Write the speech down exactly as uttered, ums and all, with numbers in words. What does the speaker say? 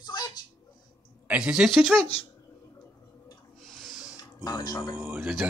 Switch! S S S Switch. Alex Roberts.